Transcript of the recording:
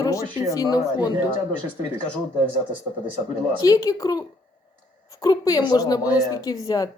Гроші пенсійного Гроші на фонду. підняття до 6 тисяч. Підкажу, де взяти 150 мільярдів. Будь ласка. Тільки в крупи Держава можна було скільки взяти.